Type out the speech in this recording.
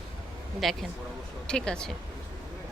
দেখেন, ঠিক আছে।